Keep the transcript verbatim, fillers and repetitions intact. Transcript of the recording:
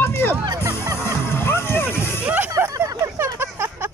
Onion! Onion!